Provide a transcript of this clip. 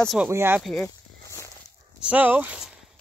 That's what we have here. So,